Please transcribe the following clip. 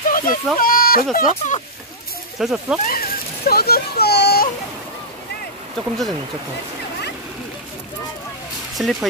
젖었어? 젖었어? 젖었어? 젖었어. 조금 젖었네, 조금. 슬리퍼.